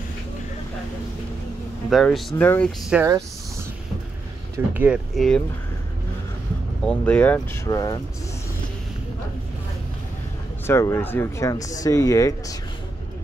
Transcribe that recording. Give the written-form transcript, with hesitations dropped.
There is no access to get in on the entrance. So as you can see it.